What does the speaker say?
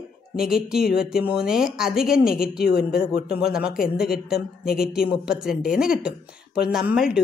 Negative 23 അധികം negative 9 കൂട്ടുമ്പോൾ നമുക്ക് എന്ത് കിട്ടും? നെഗറ്റീവ് 32 എന്ന് കിട്ടും. അപ്പോൾ നമ്മൾ